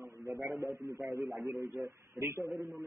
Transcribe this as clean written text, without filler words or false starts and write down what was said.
વધારે બેટ મુકાય એવી લાગી રહી છે. રિકવરીમાં.